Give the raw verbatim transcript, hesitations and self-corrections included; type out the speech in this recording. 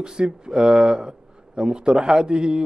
يكسب مقترحاته.